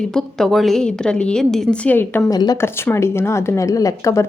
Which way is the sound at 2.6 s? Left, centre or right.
Left.